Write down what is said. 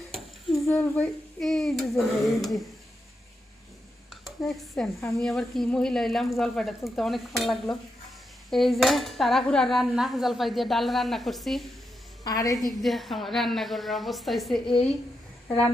জলপাই, এই যে জলপাই, এই যে দেখছেন, আমি আবার কি মহিলা হইলাম, জলপাইটা তুলতে অনেকক্ষণ লাগলো। এই যে তাড়াহুড়া রান্না, জলপাই দিয়ে ডাল রান্না করছি। আর এদিক দিয়ে আমার রান্নাঘরের অবস্থা হয়েছে এই। রান্না।